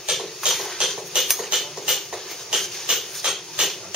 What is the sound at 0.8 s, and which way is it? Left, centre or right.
Music, right.